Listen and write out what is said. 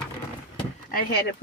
I had to